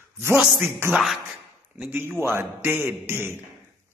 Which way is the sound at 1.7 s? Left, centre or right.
Right.